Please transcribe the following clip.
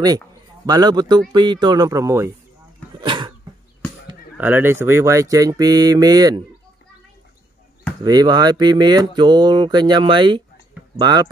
នេះបាទលើបន្ទុក2-6។ ឥឡូវនេះសវីវាយចេញពីមានសវីមកហើយពីមានចូលកញ្ញាមីបាល់។